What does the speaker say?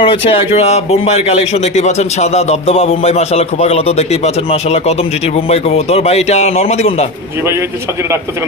রয়েছে একজোড়া বোম্বাইয়ের কালেকশন দেখতেই পাচ্ছেন, সাদা দবদবা বোম্বাই মাশাআল্লাহ, খোপা গেল তো দেখতেই পাচ্ছেন মাশাআল্লাহ, কদম জিটির বোম্বাই কবুতর। ভাই এটা নরমাদি কোনটা? জি ভাই, এই যে সাজিয়ে ডাকতেছেন।